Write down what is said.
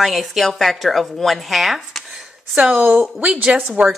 A scale factor of 1/2. So we just worked